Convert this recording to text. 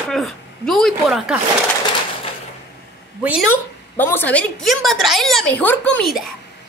Yo voy por acá. Bueno, vamos a ver quién va a traer la mejor comida.